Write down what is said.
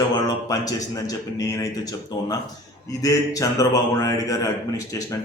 విజయవాడలో పనిచేసిందని చెప్పి నేనైతే చెప్తూ ఉన్నా. ఇదే చంద్రబాబు నాయుడు గారి అడ్మినిస్ట్రేషన్.